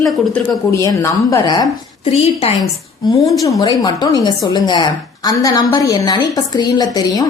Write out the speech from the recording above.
கொடுத்திருக்கக்கூடிய நம்பரை 3 டைம்ஸ் 3 முறை மட்டும் நீங்க சொல்லுங்க. அந்த நம்பர் என்னன்னு இப்ப ஸ்கிரீன்ல தெரியும்.